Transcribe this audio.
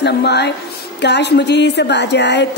लंबा है, काश मुझे ये सब आ जाए।